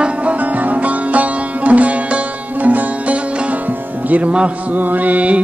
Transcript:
Gir mahzuni.